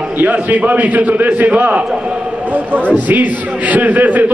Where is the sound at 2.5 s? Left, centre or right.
Right.